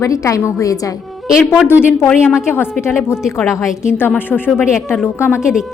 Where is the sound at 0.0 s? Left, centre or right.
Left.